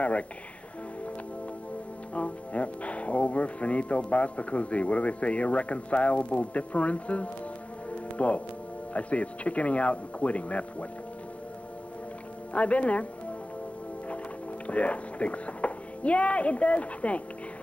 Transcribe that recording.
Eric. Oh. Yep. Over, finito, basta così. What do they say? Irreconcilable differences? Bull. I say it's chickening out and quitting, that's what. I've been there. Yeah, it stinks. Yeah, it does stink.